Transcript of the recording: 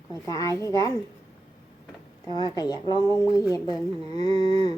ข้อยก็อายคือกัน แต่ว่าก็อยากลองลงมือเฮ็ดเบิ่งหั้นนะ